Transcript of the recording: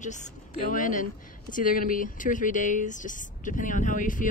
Just go in and it's either going to be 2 or 3 days, just depending on how we feel.